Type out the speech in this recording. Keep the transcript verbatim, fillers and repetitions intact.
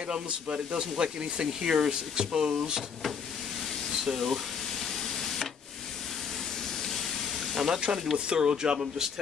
Items, but it doesn't look like anything here is exposed. So I'm not trying to do a thorough job, I'm just